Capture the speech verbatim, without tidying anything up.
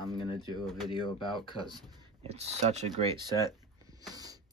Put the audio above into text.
I'm gonna do a video about because it's such a great set.